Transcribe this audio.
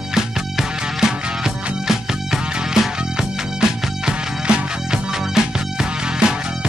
(no speech)